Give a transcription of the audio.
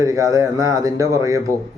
ഇരിക്കാതെ എന്നാൽ അതിന്റെ പുറകെ പോകും.